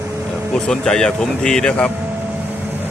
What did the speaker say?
ผู้สนใจอยากถมทีนะครับ